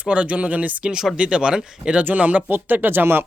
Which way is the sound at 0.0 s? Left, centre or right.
Right.